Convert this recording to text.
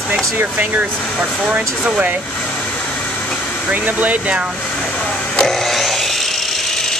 Make sure your fingers are 4 inches away. Bring the blade down.